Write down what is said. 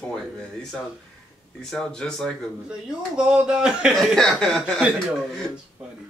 Point, man. He sound just like them. He's like, you go down. Yo, that's funny.